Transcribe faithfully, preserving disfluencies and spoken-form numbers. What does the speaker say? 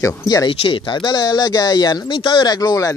Jó, gyere itt, sétálj bele, legeljen, mint a öreg ló lenne.